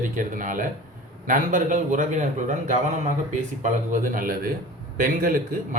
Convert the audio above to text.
இருக்கிறதுனால நண்பர்கள், உறவினர்களுடன் கவனமாக பேசி பழகுவது நல்லது. பெண்களுக்கு.